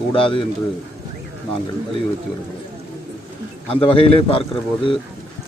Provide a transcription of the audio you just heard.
கூடாது என்று நாங்கள் வலியுறுத்தி வருகிறோம். அந்த வகையிலே பார்க்கிற போது